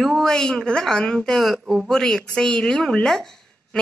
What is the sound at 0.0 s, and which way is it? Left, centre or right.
A woman's voice, centre.